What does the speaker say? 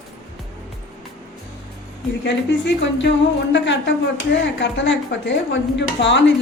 ఇది కలిపేసి కొంచెం ఉండ కట్టలేకపోతే కొంచెం పాలు.